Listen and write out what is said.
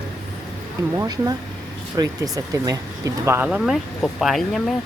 І можна пройтися тими підвалами, копальнями.